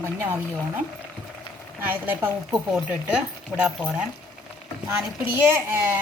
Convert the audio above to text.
கொஞ்சம் அவியணும். நான் இதில் இப்போ உப்பு போட்டுட்டு விட போகிறேன். நான் இப்படியே.